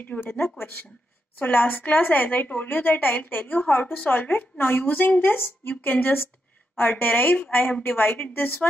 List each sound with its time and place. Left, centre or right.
0.0 s a woman's voice: left